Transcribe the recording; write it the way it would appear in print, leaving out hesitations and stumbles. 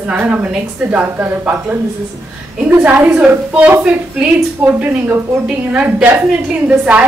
அதனால நம்ம next dark colour பார்க்கலாம். This is இந்த சாரீஸோட பர்ஃபெக்ட் ப்ளீட்ஸ் போட்டு நீங்க போட்டீங்கன்னா டெஃபினெட்லி இந்த.